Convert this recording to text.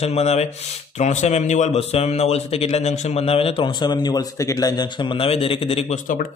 બનાવે, 300 એમએમની wall 200 એમએમના wall સાથે કેટલા જંકશન બનાવે અને 300 એમએમની વોલ સાથે કેટલા જંકશન બનાવે, દરેકે દરેક વસ્તુ આપણે.